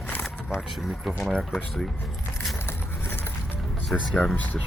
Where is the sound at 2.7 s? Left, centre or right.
Left.